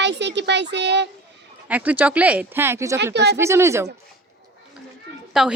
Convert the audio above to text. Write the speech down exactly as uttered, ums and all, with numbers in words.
পাইছে কি পাইছে? একটি চকলেট, হ্যাঁ, একটি চকলেট পাইছে। পিছনে যাও। তাও।